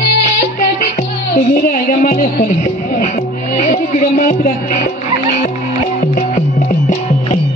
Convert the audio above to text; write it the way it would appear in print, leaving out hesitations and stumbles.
Ígídé aigammané okkoné. Ígí gamma pida.